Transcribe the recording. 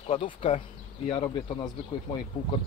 Wkładówkę. Ja robię to na zwykłych moich.